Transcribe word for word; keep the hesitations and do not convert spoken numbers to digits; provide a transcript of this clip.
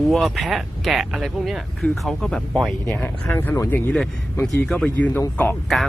วัวแพะแกะอะไรพวกเนี้ยคือเขาก็แบบปล่อยเนี่ยฮะข้างถนนอย่างนี้เลย บางทีก็ไปยืนตรงเกาะกลาง